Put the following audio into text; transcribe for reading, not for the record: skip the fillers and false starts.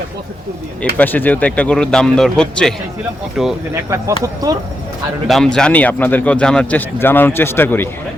এই পাশে যেহেতু একটা গরুর দাম দর হচ্ছে, একটু 1,75,000 দাম জানি, আপনাদেরকেও জানানোর চেষ্টা করি।